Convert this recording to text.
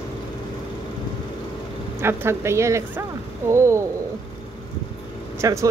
अब थक गई है अलेक्सा। ओ चल सो।